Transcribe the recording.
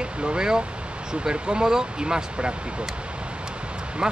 Lo veo súper cómodo y más práctico. Más